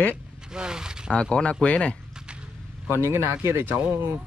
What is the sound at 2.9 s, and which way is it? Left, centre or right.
Speech, right.